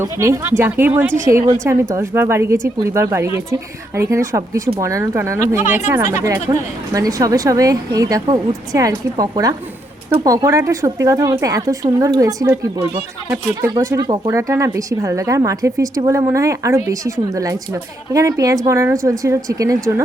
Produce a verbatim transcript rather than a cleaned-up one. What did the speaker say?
লোক নেই, যাকেই বলছি সেই বলছে আমি দশবার বাড়ি গেছি, কুড়িবার বাড়ি গেছি। আর এখানে সব কিছু বানানো টনানো হয়ে গেছে। আর আমাদের এখন মানে সবে সবে এই দেখো উঠছে আর কি পকোড়া। তো পকোড়াটা সত্যি কথা বলতে এত সুন্দর হয়েছিল কি বলবো। আর প্রত্যেক বছরই পকোড়াটা না বেশি ভালো লাগে, আর মাঠের ফিস্টি বলে মনে হয় আরও বেশি সুন্দর লাগছিল। এখানে পেঁয়াজ বানানো চলছিল চিকেনের জন্য।